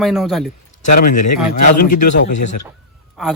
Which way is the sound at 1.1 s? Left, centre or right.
Left.